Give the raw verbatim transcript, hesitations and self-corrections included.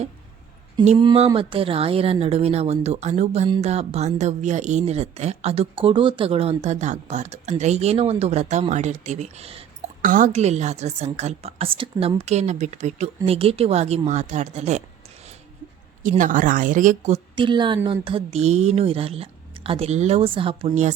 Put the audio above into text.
ನಿಮ್ಮ ಮತ್ತು ರಾಯರ ನಡುವಿನ ಒಂದು ಅನುಬಂಧ ಬಾಂಧವ್ಯ ಏನಿರುತ್ತೆ ಅದು ಕೊಡೋ ತಗೊಳ್ಳೋ ಅಂಥದ್ದು ಆಗಬಾರ್ದು. ಅಂದರೆ ಏನೋ ಒಂದು ವ್ರತ ಮಾಡಿರ್ತೀವಿ, ಆಗಲಿಲ್ಲ ಅದರ ಸಂಕಲ್ಪ, ಅಷ್ಟಕ್ಕೆ ನಂಬಿಕೆಯನ್ನು ಬಿಟ್ಬಿಟ್ಟು ನೆಗೆಟಿವ್ ಆಗಿ ಮಾತಾಡ್ದಲೆ, ಇನ್ನು ರಾಯರಿಗೆ ಗೊತ್ತಿಲ್ಲ ಅನ್ನುವಂಥದ್ದೇನೂ ಇರಲ್ಲ, ಅದೆಲ್ಲವೂ ಸಹ ಪುಣ್ಯ.